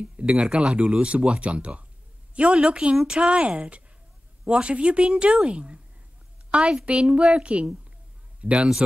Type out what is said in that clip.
Dengarkanlah dulu sebuah contoh. You're looking tired. What have you been doing? I've been working. Dan.